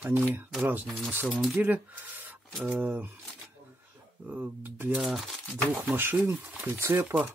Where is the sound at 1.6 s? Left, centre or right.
Right.